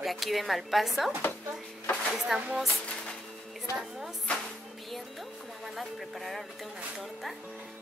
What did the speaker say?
De aquí de Malpaso. Estamos viendo cómo van a preparar ahorita una torta.